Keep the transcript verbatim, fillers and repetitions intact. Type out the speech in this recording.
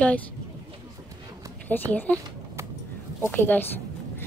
Guys, you guys hear that? Okay, guys.